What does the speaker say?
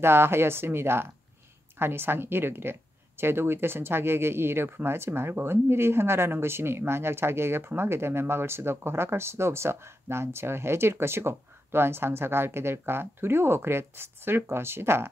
하였습니다. 한이상이 이르기를 제독의 뜻은 자기에게 이 일을 품하지 말고 은밀히 행하라는 것이니 만약 자기에게 품하게 되면 막을 수도 없고 허락할 수도 없어 난처해질 것이고 또한 상사가 알게 될까 두려워 그랬을 것이다.